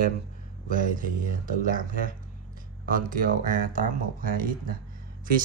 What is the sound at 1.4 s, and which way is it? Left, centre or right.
Speech, right.